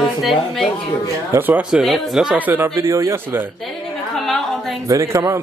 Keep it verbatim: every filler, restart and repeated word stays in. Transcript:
They make it. That's what I said. That's what I said in our video yesterday. They didn't even come out on Thanksgiving. They didn't come out.